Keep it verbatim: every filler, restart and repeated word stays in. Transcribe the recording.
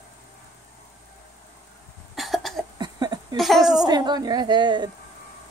You're supposed to stand on your head.